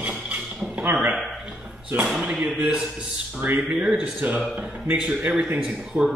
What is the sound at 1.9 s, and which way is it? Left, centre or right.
A man's voice, centre.